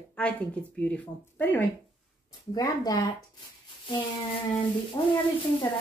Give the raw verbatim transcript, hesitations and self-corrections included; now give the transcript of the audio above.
I think it's beautiful. But anyway, grab that. And the only other thing that I